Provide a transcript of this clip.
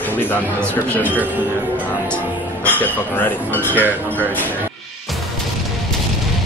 We'll leave that in the description. Yeah. And let's get fucking ready. I'm scared. I'm very scared.